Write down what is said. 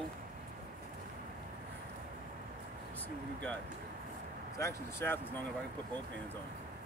Let's see what we got here. It's actually, the shaft is long enough I can put both hands on it.